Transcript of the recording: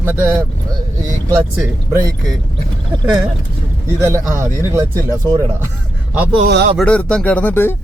മറ്റേ ഈ clutch, break ഇതെല്ലാം. അതിന് ക്ലച്ച് ഇല്ല, സോറിടാ. അപ്പോ അവിടെ ഒരുത്തൻ കിടന്നിട്ട്.